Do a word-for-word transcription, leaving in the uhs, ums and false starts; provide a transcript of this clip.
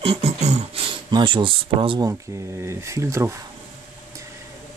Начал с прозвонки фильтров.